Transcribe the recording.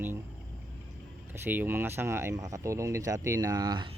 Kasi yung mga sanga ay makakatulong din sa atin na.